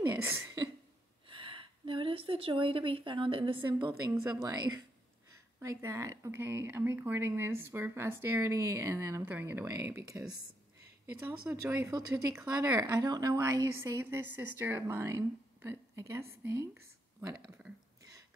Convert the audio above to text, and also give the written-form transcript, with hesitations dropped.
Notice the joy to be found in the simple things of life. Like that. Okay, I'm recording this for posterity and then I'm throwing it away because it's also joyful to declutter. I don't know why you saved this, sister of mine, but I guess thanks. Whatever.